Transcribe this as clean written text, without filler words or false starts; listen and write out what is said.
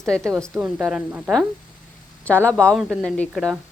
అయితే వస్తూ ఉంటారనమాట. చాలా బాగుంటుందండి ఇక్కడ.